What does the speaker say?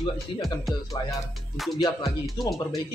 Juga di sini akan ke Selayar untuk lihat lagi itu memperbaiki.